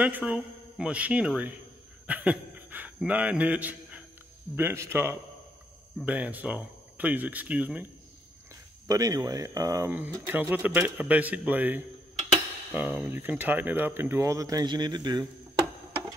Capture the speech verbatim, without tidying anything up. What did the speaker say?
Central Machinery nine inch benchtop bandsaw. Please excuse me. But anyway, um, it comes with a, ba a basic blade. Um, you can tighten it up and do all the things you need to do.